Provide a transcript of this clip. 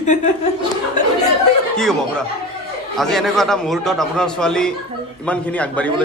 কি ক'ব খুৰা, আজি এনেকুৱা এটা মুহূৰ্তত আপোনাৰ ছোৱালী ইমানখিনি আগবাঢ়িবলৈ?